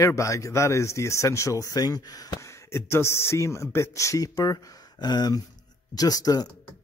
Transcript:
Airbag, that is the essential thing. It does seem a bit cheaper. Just the